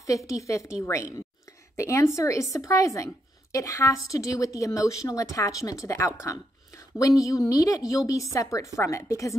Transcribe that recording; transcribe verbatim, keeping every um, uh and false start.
fifty fifty range? The answer is surprising. It has to do with the emotional attachment to the outcome. When you need it, you'll be separate from it because